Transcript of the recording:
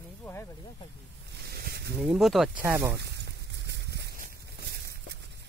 नींबू है बढ़िया सब्जी। नींबू तो अच्छा है बहुत।